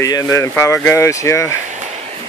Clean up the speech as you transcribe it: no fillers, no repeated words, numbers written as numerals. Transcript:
And the power goes here.